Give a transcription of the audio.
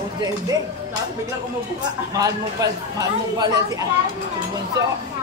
Tapos biglang umubo ka. Mahal mo pala si Bunso.